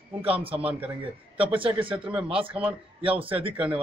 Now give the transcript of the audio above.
उनका हम सम्मान करेंगे। तपस्या के क्षेत्र में मास खमण या उससे अधिक करने वाले।